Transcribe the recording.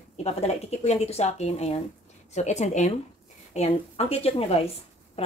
Ipapadala, ikikip ko yan dito sa akin. Ayan. So, H&M. Ayan. Ang cute niya, guys.